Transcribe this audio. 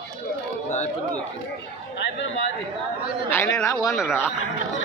ఆయనేనా ఓనరా?